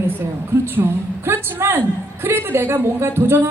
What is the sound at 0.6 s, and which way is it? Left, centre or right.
A woman's voice, right.